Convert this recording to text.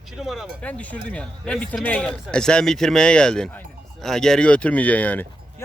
Ben düşürdüm yani. Ben bitirmeye geldim. E sen bitirmeye geldin. Aynen. Ha, geri götürmeyeceksin yani.